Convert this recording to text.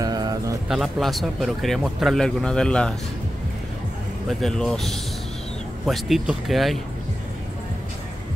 Donde está la plaza, pero quería mostrarle algunas de las, pues, de los puestitos que hay.